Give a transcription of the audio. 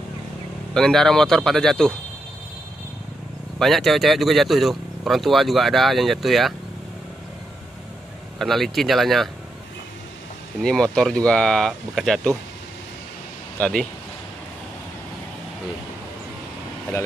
Pengendara motor pada jatuh. Banyak cewek-cewek juga jatuh itu. Orang tua juga ada yang jatuh ya. Karena licin jalannya. Ini motor juga bekas jatuh tadi. Ada.